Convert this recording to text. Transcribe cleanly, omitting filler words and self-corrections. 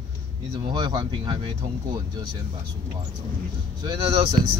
你怎么会环评还没通过，你就先把树挖走？所以那时候省市。